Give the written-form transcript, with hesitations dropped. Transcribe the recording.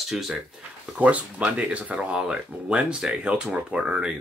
Tuesday. Of course, Monday is a federal holiday. Wednesday, Hilton will report earnings.